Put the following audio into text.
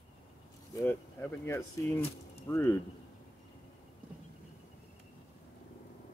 but haven't yet seen brood.